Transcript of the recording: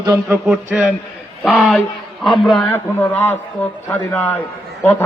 ষড়যন্ত্র করছেন। তাই আমরা এখনো রাজপথ ছাড়ি নাই। কথা।